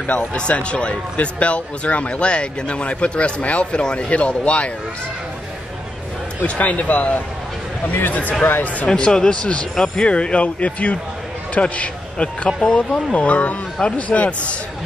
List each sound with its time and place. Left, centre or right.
0.0 s a man's voice: left
6.4 s a man's voice: left
7.8 s a man's voice: left
8.9 s a man's voice: centre
12.4 s speech: centre
12.7 s a man's voice: left